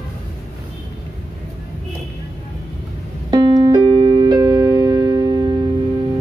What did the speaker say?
(no speech)